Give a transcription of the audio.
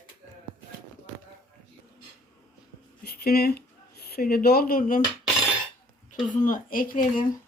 Üstünü suyla doldurdum. Tuzunu ekledim.